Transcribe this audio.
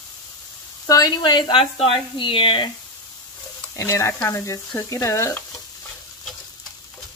So anyways, I start here and then I kind of just cook it up.